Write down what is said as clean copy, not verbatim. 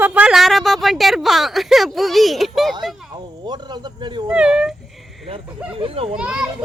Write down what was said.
பாப்பா லாரா பாப்பான்ட்டே இருப்பான் புவி. அவன் ஓடுறதால தான் பின்னாடி ஓடுறான். எல்லாத்துக்கும். நீ வெளியில ஓடுற.